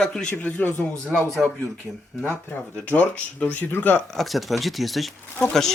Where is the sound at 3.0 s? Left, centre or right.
Left.